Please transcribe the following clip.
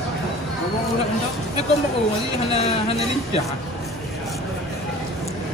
Baru nak untuk. Kau baru lagi hana lincah.